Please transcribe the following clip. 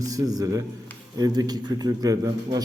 Sizlere evdeki kötülüklerden